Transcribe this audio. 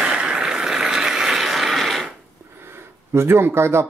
Ждем, когда